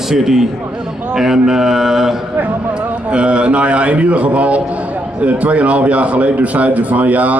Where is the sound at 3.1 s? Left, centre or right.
Right.